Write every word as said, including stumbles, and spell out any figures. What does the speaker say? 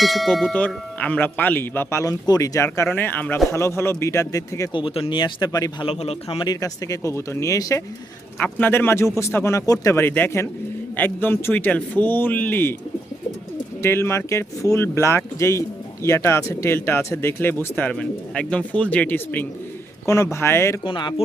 কিছু কবুতর আমরা পালি বা পালন করি, যার কারণে আমরা ভালো ভালো বিডারদের থেকে কবুতর নিয়ে আসতে পারি, ভালো ভালো খামারির কাছ থেকে কবুতর নিয়ে এসে আপনাদের মাঝে উপস্থাপনা করতে পারি। দেখেন একদম চুইটেল, ফুললি টেল মার্কের ফুল ব্ল্যাক যেই ইয়াটা আছে, টেলটা আছে, দেখলে বুঝতে পারবেন একদম ফুল জেটি স্প্রিং। কোনো ভাইয়ের কোনো আপুর।